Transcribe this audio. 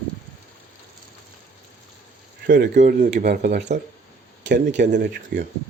Şöyle gördüğünüz gibi arkadaşlar kendi kendine çıkıyor.